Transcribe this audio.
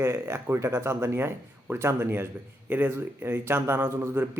1 কোটি টাকা চাঁদা নিয়ে আয়, ওর চাঁদা নিয়ে আসবে। এর এই চাঁদা আনার জন্য যদি।